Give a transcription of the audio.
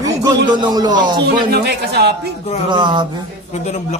Ang ganda ng laban, Ang kunat ng kay Kasapi. Grabe. Ganda ng black.